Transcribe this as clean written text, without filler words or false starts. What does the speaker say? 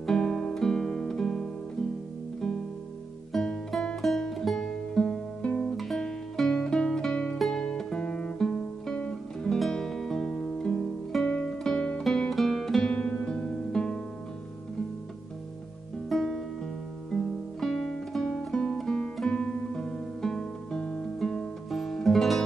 (no speech)